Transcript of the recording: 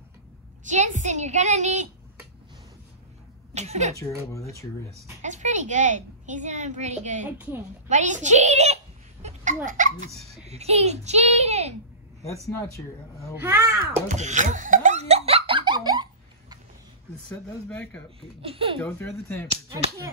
Jensen, you're gonna need... That's not your elbow, that's your wrist. That's pretty good. He's doing pretty good. I can't. But he's cheating! What? He's cheating! That's not your elbow. How? Okay, that's not you. Keep going. Just set those back up. Don't throw the tamper. I can't.